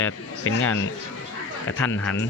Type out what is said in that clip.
เป็นงาน กระทันหัน